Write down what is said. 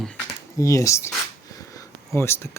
Есть. Ось така.